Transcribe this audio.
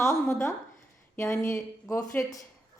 Almadan yani gofret.